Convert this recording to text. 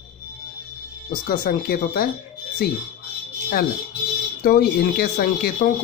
उसका संकेत होता है CL। तो इनके संकेतों।